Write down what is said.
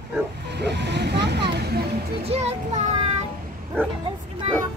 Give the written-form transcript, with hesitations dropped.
Çocuklar. Eskiden.